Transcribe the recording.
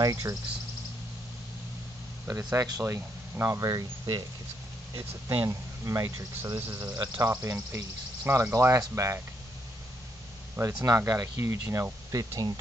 Matrix, but it's actually not very thick. It's a thin matrix, so this is a top end piece. It's not a glass back, but it's not got a huge, you know, 15,